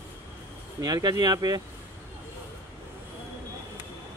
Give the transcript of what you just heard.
निहारिका जी यहाँ पे।